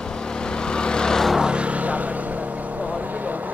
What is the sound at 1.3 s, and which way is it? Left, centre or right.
Vehicle, right.